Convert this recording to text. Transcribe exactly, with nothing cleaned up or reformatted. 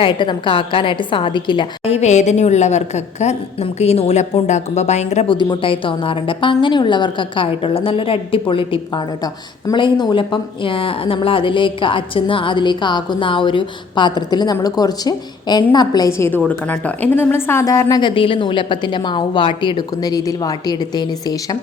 ആയിട്ട് നമുക്ക് ആക്കാനായിട്ട് സാധിക്കില്ല. ഈ വേദനയുള്ളവർക്കൊക്കെ നമുക്ക് ഈ നൂലപ്പം ഉണ്ടാക്കുമ്പോൾ ഭയങ്കര ബുദ്ധിമുട്ടായി തോന്നാറുണ്ട്. അപ്പോൾ അങ്ങനെയുള്ളവർക്കൊക്കെ ആയിട്ടുള്ള നല്ലൊരു അടിപൊളി ടിപ്പാണ് കേട്ടോ. നമ്മൾ ഈ നൂലപ്പം നമ്മൾ അതിലേക്ക് അച്ചുന്ന അതിലേക്ക് ആക്കുന്ന ആ ഒരു പാത്രത്തിൽ നമ്മൾ കുറച്ച് എണ്ണ അപ്ലൈ ചെയ്ത് കൊടുക്കണം കേട്ടോ. എന്നിട്ട് നമ്മൾ സാധാരണഗതിയിൽ നൂലപ്പത്തിന്റെ മാവ് വാട്ടിയെടുക്കുന്ന രീതിയിൽ വാട്ടിയെടുത്തതിന് ശേഷം.